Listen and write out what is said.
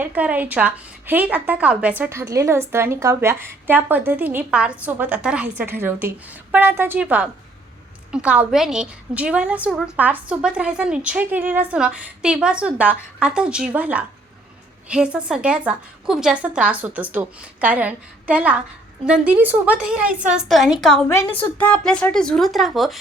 करायच्या हे आता काव्याचं ठरलेलं असतं आणि काव्या त्या पद्धतीने पार्थसोबत आता राहायचं ठरवते. पण आता जेव्हा काव्याने जीवाला सोडून पार्थसोबत राहायचा निश्चय केलेला असतो ना, तेव्हासुद्धा आता जीवाला ह्याचा सगळ्याचा खूप जास्त त्रास होत असतो, कारण त्याला नंदिनीसोबतही राहायचं असतं आणि काव्याने सुद्धा आपल्यासाठी झुरत राहावं.